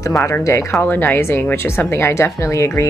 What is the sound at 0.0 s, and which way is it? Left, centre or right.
A woman's voice, left.